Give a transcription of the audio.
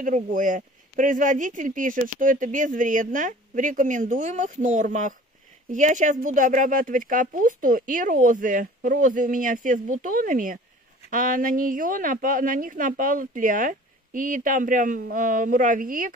Другое. Производитель пишет, что это безвредно в рекомендуемых нормах. Я сейчас буду обрабатывать капусту и розы. Розы у меня все с бутонами, а на них напала тля. И там прям муравьи.